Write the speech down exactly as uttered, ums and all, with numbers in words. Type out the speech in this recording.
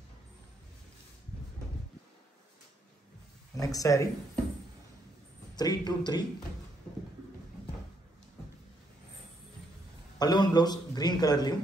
Next saree three two three. பல்லுவன் blouse green கலர்லேயும்.